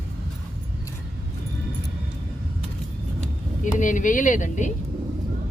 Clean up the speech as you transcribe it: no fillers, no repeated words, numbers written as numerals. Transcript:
ఇది నేను వేయలేదండి.